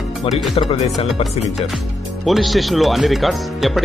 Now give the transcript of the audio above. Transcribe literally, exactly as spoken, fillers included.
మరియు ఇతర ప్రదేశాలను పరిశీలించారు. పోలీస్ స్టేషన్లో అన్ని రికార్డ్స్ ఎప్పటి.